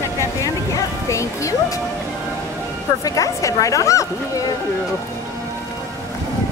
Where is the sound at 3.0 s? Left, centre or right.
Left.